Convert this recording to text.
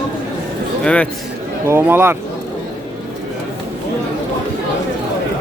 Evet, boğmalar.